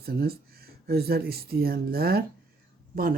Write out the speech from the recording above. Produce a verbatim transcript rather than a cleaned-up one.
Özel isteyenler bana.